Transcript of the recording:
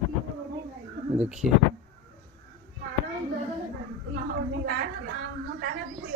देखिए।